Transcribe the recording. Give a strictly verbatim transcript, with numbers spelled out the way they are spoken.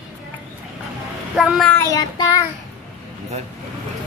Lamaya ta. Okay.